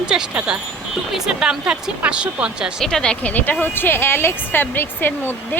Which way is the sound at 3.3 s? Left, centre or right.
Left.